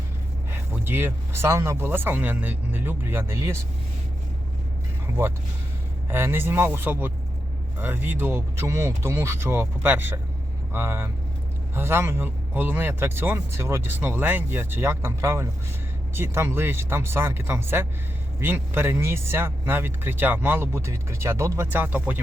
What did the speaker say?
Воді. Сауна була, сауну я не люблю, я не ліз. Вот. Не знімав особо відео. Чому? Тому що, по-перше, самий головний атракціон, це вроді Сновлендія, чи як там правильно, там лижі, там санки, там все. Він перенісся на відкриття. Мало бути відкриття до 20-го, потім.